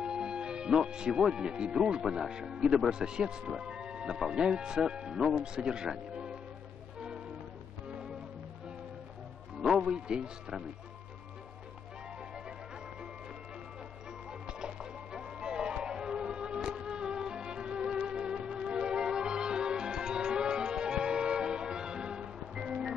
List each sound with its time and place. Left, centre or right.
0.0 s music: centre
0.9 s speech: centre
9.6 s speech: centre
14.4 s music: centre